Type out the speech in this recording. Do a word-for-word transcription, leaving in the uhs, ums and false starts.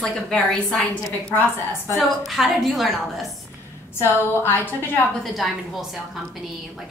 Like a very scientific process. But so how did you learn all this? So I took a job with a diamond wholesale company like